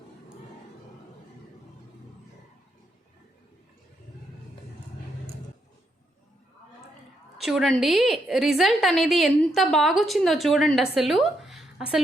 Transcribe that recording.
చూడండి రిజల్ట్ అనేది ఎంత బాగొచ్చిందో చూడండి. అసలు.